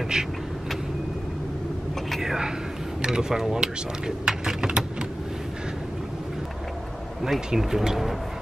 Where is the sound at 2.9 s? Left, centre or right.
Centre.